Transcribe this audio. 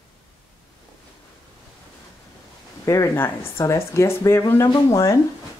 Very nice. So that's guest bedroom number 1.